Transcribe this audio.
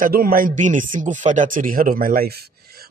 I don't mind being a single father to the end of my life.